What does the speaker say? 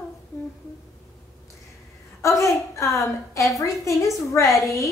Mm-hmm. Okay, everything is ready.